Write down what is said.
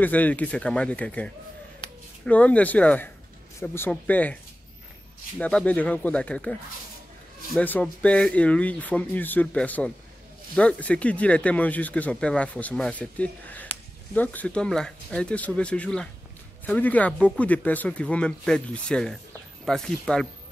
Le Seigneur Jésus-Christ est camarade de quelqu'un. Le royaume des cieux, là, c'est pour son père. Il n'a pas besoin de rendre compte à quelqu'un. Mais son père et lui, ils forment une seule personne. Donc, ce qu'il dit est tellement juste que son père va forcément accepter. Donc, cet homme-là a été sauvé ce jour-là. Ça veut dire qu'il y a beaucoup de personnes qui vont même perdre le ciel, hein, parce qu'ils parlent.